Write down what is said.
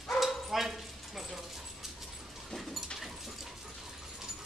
Line. Come on, Zero.